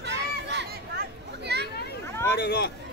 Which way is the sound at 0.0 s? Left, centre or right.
Right.